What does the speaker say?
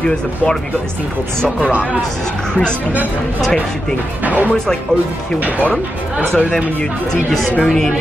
Do is the bottom, you've got this thing called socarrat, which is this crispy texture thing, almost like overkill the bottom. And so then when you dig your spoon in,